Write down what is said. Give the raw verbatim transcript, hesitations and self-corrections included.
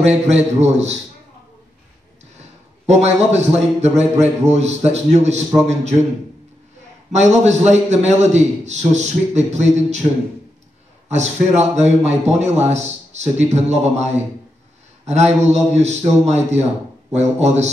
Red, Red Rose. Oh, my love is like the red, red rose that's newly sprung in June. My love is like the melody so sweetly played in tune. As fair art thou, my bonny lass, so deep in love am I. And I will love you still, my dear, while all the